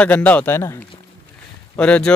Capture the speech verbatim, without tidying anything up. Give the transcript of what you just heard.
गंदा होता है ना। और जो।